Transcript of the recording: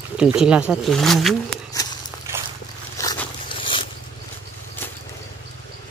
Từ chỉ là sao tiền.